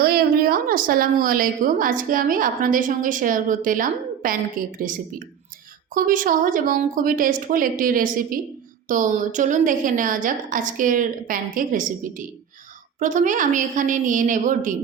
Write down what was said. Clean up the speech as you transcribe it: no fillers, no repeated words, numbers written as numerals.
Hello everyone, আসসালামু আলাইকুম। আজকে আমি আপনাদের সঙ্গে শেয়ার করতে এলাম প্যানকেক রেসিপি। খুবই সহজ এবং খুবই টেস্টফুল একটি রেসিপি। তো চলুন দেখে নেওয়া যাক আজকের প্যানকেক রেসিপিটি। প্রথমে আমি এখানে নিয়ে নেব ডিম।